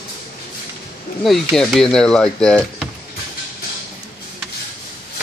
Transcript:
You know you can't be in there like that.